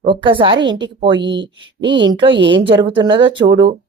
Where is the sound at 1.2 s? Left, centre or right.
Right.